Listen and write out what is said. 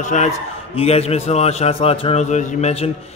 Shots. You guys are missing a lot of shots, a lot of turnovers, as you mentioned.